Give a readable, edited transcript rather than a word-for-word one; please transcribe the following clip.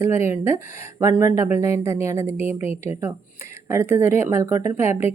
വരെയുണ്ട്. 1199 തന്നെയാണ് ഇതിന്റെയും റേറ്റ് കേട്ടോ. അടുത്തതൊരു മൽക്കോട്ടൺ ഫാബ്രിക്.